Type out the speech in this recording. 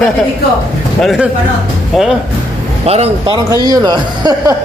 Ko. Ano? Ano? Parang kayo yun ah.